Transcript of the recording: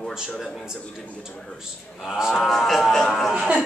Award show, that means that we didn't get to rehearse. Ah.